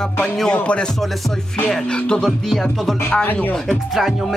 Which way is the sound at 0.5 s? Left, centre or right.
Centre.